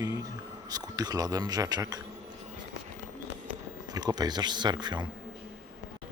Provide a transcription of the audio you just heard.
I skutych lodem rzeczek. Tylko pejzaż z cerkwią.